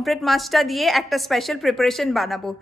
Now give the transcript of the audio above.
Pomfret মাছটা দিয়ে একটা স্পেশাল প্রিপারেশন বানাবো।